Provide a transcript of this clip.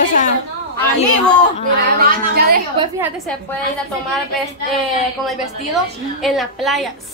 Amigo. Ya después, fíjate, se puede ir a tomar con el vestido en la playa.